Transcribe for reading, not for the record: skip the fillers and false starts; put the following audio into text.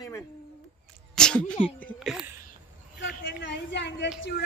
में। नहीं जाएंगे।